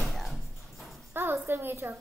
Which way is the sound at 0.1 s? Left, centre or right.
Centre.